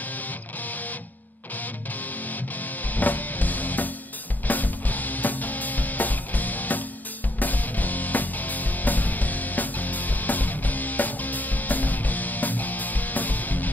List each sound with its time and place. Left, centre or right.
2.9 s music: left